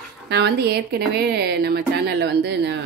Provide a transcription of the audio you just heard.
நான் வந்து ஏற்கனவே நம்ம சேனலில் வந்து நான்